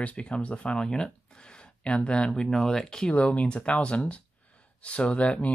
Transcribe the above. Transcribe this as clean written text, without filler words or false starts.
Becomes the final unit. And then we know that kilo means 1,000. So that means